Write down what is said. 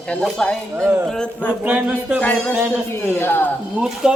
ह्याला सांगितलं कळत नाही. भूत काय नसतं, भूत काय नसतं. हा. भूत.